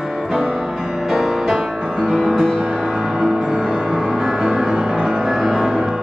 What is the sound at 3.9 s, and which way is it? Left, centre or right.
Music, centre.